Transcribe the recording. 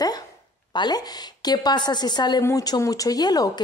¿Vale? ¿Qué pasa si sale mucho, mucho hielo? Que